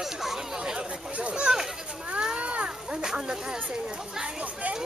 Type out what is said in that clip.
なんであんな体勢や。